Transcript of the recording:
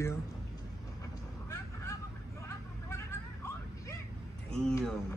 Damn.